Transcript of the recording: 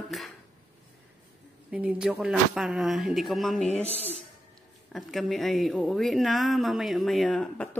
Minidyo ko lang para hindi ko ma-miss. At kami ay uuwi na mamaya-maya.